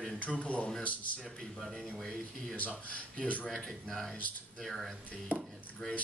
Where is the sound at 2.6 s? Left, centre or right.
Left.